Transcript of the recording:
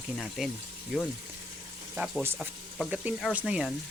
Natin. Yun. Tapos, pagka 10 hours na yan,